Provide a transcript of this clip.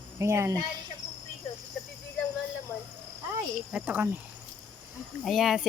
Ayan. Ay, Ito kami. Ayan, si